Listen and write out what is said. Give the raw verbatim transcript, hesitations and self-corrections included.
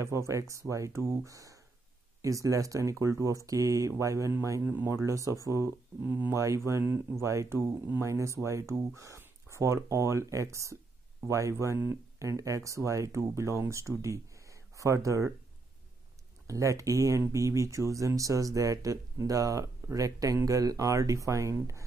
F of x y two is less than equal to of k y one minus modulus of uh, y one y two minus y two for all x y one and x y two belongs to D. Further, let A and B be chosen such that the rectangle R defined.